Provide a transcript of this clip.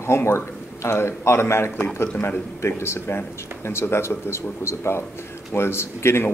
Homework automatically put them at a big disadvantage. And so that's what this work was about, was getting